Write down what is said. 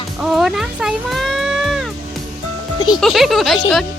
โอ้น้ำใสมาก อุ้ยหัวชน